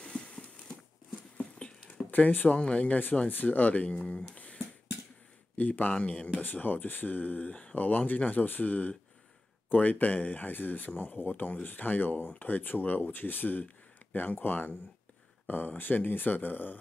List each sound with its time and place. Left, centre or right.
0.0 s a sound: left
2.0 s speech: left
3.3 s speech: left
5.6 s speech: left
6.0 s speech: left
6.4 s speech: left